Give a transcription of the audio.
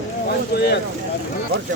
501.